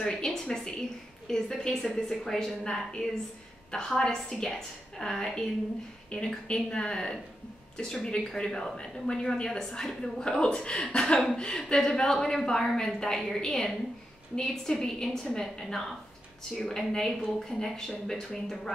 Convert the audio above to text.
So intimacy is the piece of this equation that is the hardest to get in distributed codevelopment. And when you're on the other side of the world, the development environment that you're in needs to be intimate enough to enable connection between the